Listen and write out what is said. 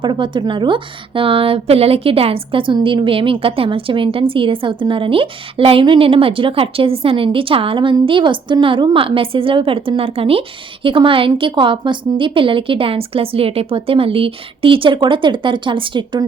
పడిపోతున్నారు. పిల్లలకి dance class ఉంది, నువ్వేమి ఇంకా తెమల్చవేంటని సీరియస్ అవుతున్నారని లైవ్ని నిన్న మధ్యలో కట్ చేసేసానండి. చాలామంది వస్తున్నారు, మెసేజ్లు అవి పెడుతున్నారు. కానీ ఇక మా ఆయనకి కోపం వస్తుంది, పిల్లలకి dance class late అయిపోతే మళ్ళీ టీచర్ కూడా తిడతారు, చాలా స్ట్రిక్ట్.